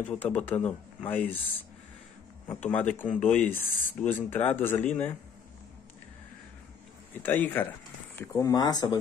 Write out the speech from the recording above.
Vou estar botando mais uma tomada com duas entradas ali, né? E tá aí, cara. Ficou massa.